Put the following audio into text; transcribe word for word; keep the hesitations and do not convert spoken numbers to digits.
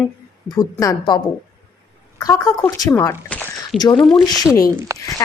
ভূতনাথ বাবু। খাখা করছে মাঠ, জনমনীষী নেই।